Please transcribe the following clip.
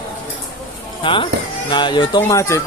啊？那有动吗？嘴？